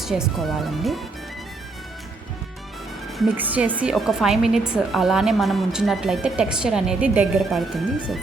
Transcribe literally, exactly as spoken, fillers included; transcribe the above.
చేసుకోవాలండి. మిక్స్ చేసి ఒక ఫైవ్ మినిట్స్ అలానే మనం ఉంచినట్లయితే టెక్స్చర్ అనేది దగ్గర పడుతుంది. సో.